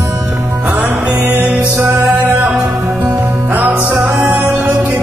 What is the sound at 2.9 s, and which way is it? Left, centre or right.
Music, right.